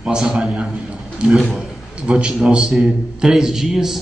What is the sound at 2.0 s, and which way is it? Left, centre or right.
A man's voice, centre.